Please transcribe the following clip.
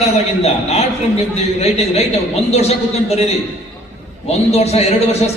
ಆದಾಗಿಂದ, not from writing, right. ಒಂದು ವರ್ಷ ಕೂತ್ಕೊಂಡು ಬರೀರಿ, ಒಂದು ವರ್ಷ, 2 ವರ್ಷ.